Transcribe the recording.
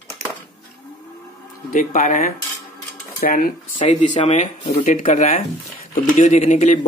देख पा रहे हैं फैन सही दिशा में रोटेट कर रहा है। तो वीडियो देखने के लिए।